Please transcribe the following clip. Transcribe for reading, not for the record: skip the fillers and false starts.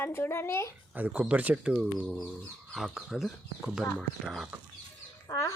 చూడండి. అది కొబ్బరి చెట్టు ఆకు కదా, కొబ్బరి మొట్ట ఆకు.